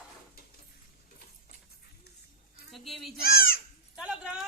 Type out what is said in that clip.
જગ્યાએ જાઓ. ચાલો.